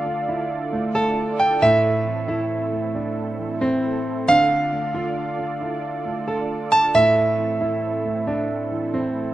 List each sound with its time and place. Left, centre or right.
0.9 s music: left
4.4 s music: centre
6.7 s music: left
7.2 s music: centre